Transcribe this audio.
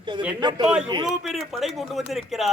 என்னப்பா இவ்வளவு பெரிய படை கொண்டு வந்திருக்கிறார்.